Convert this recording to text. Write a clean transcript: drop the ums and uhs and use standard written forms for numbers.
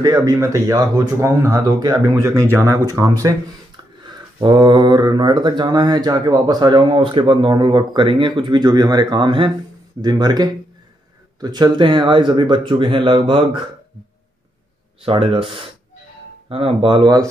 अभी मैं तैयार हो चुका हूँ नहा धो के, अभी मुझे कहीं जाना है कुछ काम से और नोएडा तक जाना है, जाके वापस आ जाऊँगा। उसके बाद नॉर्मल वर्क करेंगे कुछ भी जो भी हमारे काम हैं दिन भर के। तो चलते हैं। आज अभी बज चुके हैं लगभग 10:30, है ना। बाल वाल।